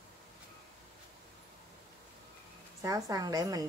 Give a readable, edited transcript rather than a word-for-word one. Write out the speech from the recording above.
6 cm để mình.